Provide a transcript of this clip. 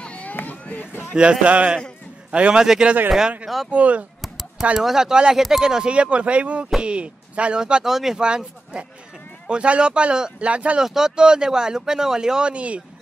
Ya está, güey. ¿Algo más que quieras agregar? No, pues, saludos a toda la gente que nos sigue por Facebook y saludos para todos mis fans. Un saludo para los Lanza Los Totos de Guadalupe, Nuevo León y